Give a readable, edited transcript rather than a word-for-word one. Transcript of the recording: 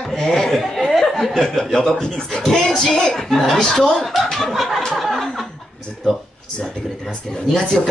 ね。いや、当たっていいんですか？ケンジ何しとん。ずっと座ってくれてますけれど、2月4日。